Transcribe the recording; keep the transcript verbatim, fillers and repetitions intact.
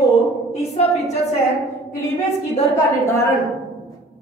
तीसरा फीचर्स है क्लीवेज की दर का निर्धारण।